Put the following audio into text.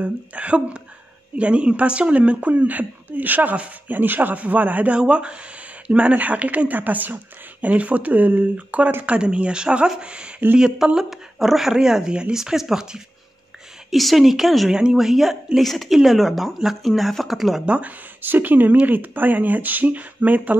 حب، يعني une passion لما نكون نحب شغف، يعني شغف، voilà هذا هو المعنى الحقيقي نتاع passion. يعني كرة القدم هي شغف اللي يتطلب الروح الرياضية، l'esprit sportif. Et ce n'est qu'un jeu، يعني وهي ليست إلا لعبة، إنها فقط لعبة. Ce qui ne mérite pas، يعني هذا الشيء ما يتطلب.